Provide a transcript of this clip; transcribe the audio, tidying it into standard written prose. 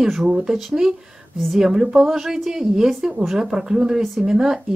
Промежуточный в землю положите, если уже проклюнули семена.